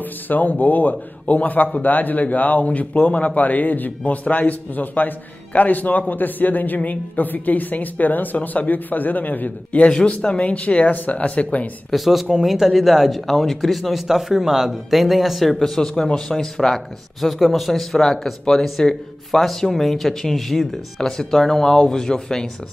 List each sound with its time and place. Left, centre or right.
0.0 s speech: left
9.8 s speech: centre
11.9 s speech: centre